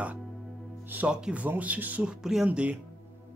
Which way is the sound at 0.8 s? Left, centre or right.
Centre.